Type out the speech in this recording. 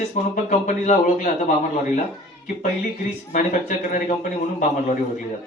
म्हणून पण कंपनीला ओळखलं जातं बामर लॉरीला, की पहिली ग्रीस मॅन्युफॅक्चर करणारी कंपनी म्हणून बामर लॉरी ओळखली जाते.